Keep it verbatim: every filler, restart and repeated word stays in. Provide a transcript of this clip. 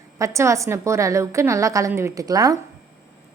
பச்சை வாசனை போகிற அளவுக்கு நல்லா கலந்து விட்டுக்கலாம்.